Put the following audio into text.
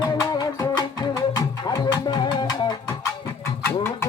துடிக்குது. அது என்ன?